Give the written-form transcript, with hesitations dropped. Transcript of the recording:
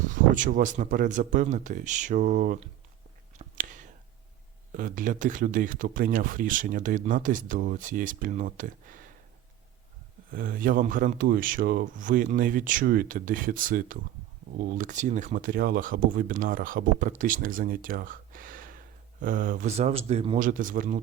Хочу вас наперед запевнити, що для тих людей, хто прийняв рішення доєднатись до цієї спільноти, я вам гарантую, що ви не відчуєте дефіциту у лекційних матеріалах або вебінарах, або практичних заняттях. Ви завжди можете звернутися.